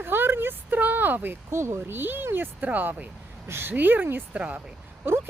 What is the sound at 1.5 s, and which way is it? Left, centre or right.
Speech, right.